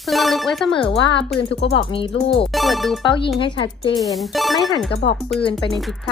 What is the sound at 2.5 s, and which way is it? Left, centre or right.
Speech, centre.